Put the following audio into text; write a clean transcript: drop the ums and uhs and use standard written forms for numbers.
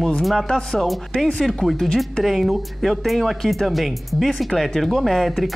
Natação, tem circuito de treino, eu tenho aqui também bicicleta ergométrica.